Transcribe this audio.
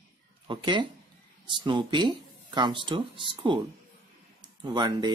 Okay, Snoopy comes to school. One day.